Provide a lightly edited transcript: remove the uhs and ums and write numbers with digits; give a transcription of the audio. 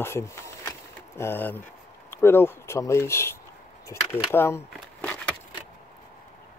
Nothing. Riddle, Tom Lees, 50p a pound.